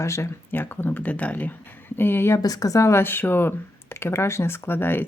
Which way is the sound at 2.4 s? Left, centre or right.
Left.